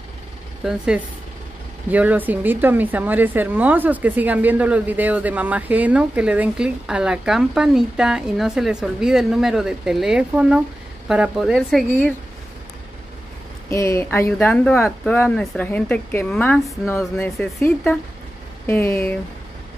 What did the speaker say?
Entonces, yo los invito a mis amores hermosos que sigan viendo los videos de Mamá Geno, que le den clic a la campanita y no se les olvide el número de teléfono para poder seguir ayudando a toda nuestra gente que más nos necesita.